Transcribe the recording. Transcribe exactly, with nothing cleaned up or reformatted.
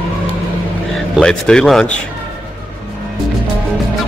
Let's do lunch.